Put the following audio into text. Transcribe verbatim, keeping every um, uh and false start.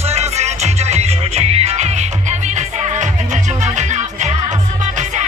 Ei, e bine seara, petrecem toată noaptea. Sâmbătă seara.